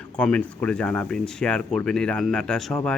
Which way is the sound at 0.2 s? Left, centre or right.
Centre.